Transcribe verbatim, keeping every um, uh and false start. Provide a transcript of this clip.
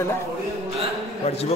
କୁଆଡ଼େ ଯିବ?